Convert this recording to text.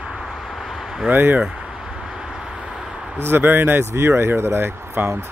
Right here. This is a very nice view right here that I found.